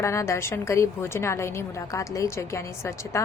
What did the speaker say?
દર્શન કરી ભોજનાલયની મુલાકાત લઈ જગ્યાની સ્વચ્છતા.